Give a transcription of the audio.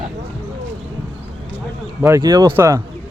ভাই কি অবস্থা?